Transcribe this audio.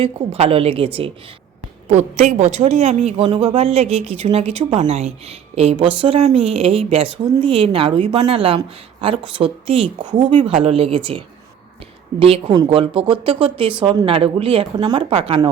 খুব ভালো লেগেছে। প্রত্যেক বছরই আমি গনু বাবার লেগে কিছু না কিছু বানাই। এই বছর আমি এই বেসন দিয়ে নাড়ুই বানালাম আর সত্যিই খুবই ভালো লেগেছে। দেখুন, গল্প করতে করতে সব নাড়ুগুলি এখন আমার পাকানো।